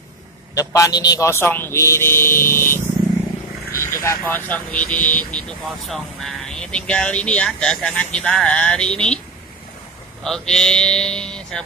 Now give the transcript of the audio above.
Depan ini kosong, widih. Ini juga kosong, widih, itu kosong. Nah, ini tinggal ini ya dagangan kita hari ini. Oke.